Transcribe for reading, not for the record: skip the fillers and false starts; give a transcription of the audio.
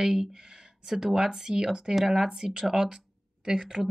Sytuacji, od tej relacji, czy od tych trudnych.